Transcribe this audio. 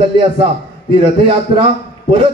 जाल्ली आसा ती रथयात्रा परत.